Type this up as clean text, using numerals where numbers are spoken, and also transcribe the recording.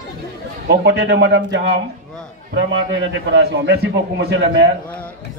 Aux côtés de madame Diaham, vraiment doy na décoration. Merci beaucoup, monsieur le maire.